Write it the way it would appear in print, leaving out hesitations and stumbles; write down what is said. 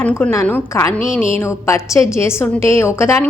అనుకున్నాను. కానీ నేను పర్చేజ్ చేస్తుంటే ఒకదాని.